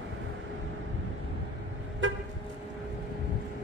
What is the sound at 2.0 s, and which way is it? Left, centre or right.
Vehicle, right.